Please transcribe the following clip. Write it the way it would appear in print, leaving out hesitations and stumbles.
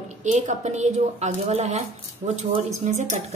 एक अपन ये जो आगे वाला है वो छोर इसमें से कट।